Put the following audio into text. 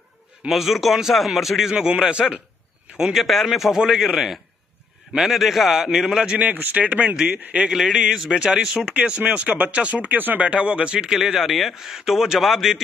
मजदूर कौन सा मर्सिडीज में घूम रहा है सर? उनके पैर में फफोले गिर रहे हैं। मैंने देखा निर्मला जी ने एक स्टेटमेंट दी, एक लेडीज बेचारी सूटकेस में, उसका बच्चा सूटकेस में बैठा हुआ घसीट के ले जा रही है, तो वो जवाब देती।